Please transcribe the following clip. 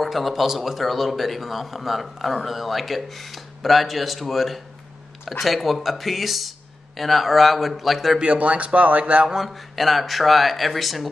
Worked on the puzzle with her a little bit, even though I don't really like it. But I just would take a piece, and I would, like, there'd be a blank spot like that one, and I'd try every single